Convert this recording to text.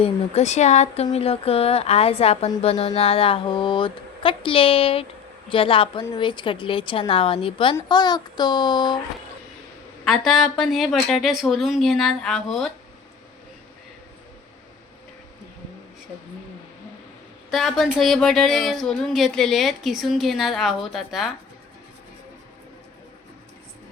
कसे आहात तुम्ही लोक? आज आपण बनवणार आहोत कटलेट, ज्याला आपण व्हेज कटलेटच्या नावाने पण ओळखतो. आता आपण हे बटाटे सोलून घेणार आहोत. तर आपण सगळे बटाटे सोलून घेतलेले आहेत, किसून घेणार आहोत आता.